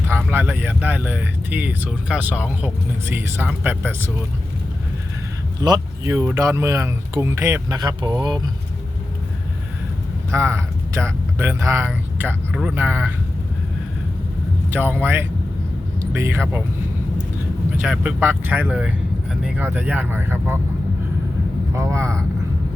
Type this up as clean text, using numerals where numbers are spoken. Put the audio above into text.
ถามรายละเอียดได้เลยที่ 0926143880 รถอยู่ดอนเมืองกรุงเทพนะครับผม ถ้าจะเดินทางกรุณา จองไว้ดีครับผม ไม่ใช่พึกปักใช้เลย อันนี้ก็จะยากหน่อยครับ เพราะว่า